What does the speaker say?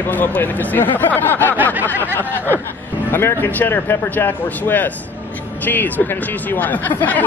And go play in the casino. American cheddar, pepper jack, or Swiss? Cheese. What kind of cheese do you want?